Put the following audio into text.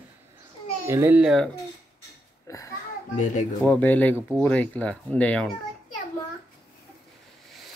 ಎಲ್ಲೆಲ್ಲ ಬೇಲೆಗ್ ಪೂರ ಐಕ್ಲ ಉಂದೇ ಉಂಡು.